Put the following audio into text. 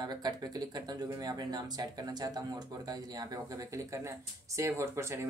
पे कट पे क्लिक करता हूँ, जो भी मैं यहाँ पे नाम सेट करना चाहता हूँ हॉटस्पॉट का, इसलिए यहाँ पे ओके पे क्लिक करना है। Save hotspot setting.